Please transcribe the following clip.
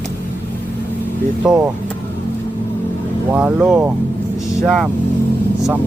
7, 8, 9, 10.